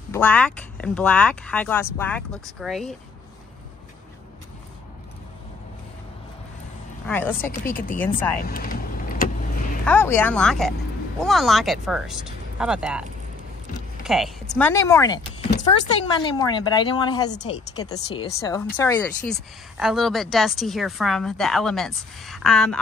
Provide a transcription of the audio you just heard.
Black and black, high gloss black, looks great. All right, let's take a peek at the inside. How about we unlock it? We'll unlock it first. How about that? Okay, it's Monday morning. It's first thing Monday morning, but I didn't want to hesitate to get this to you. So I'm sorry that she's a little bit dusty here from the elements.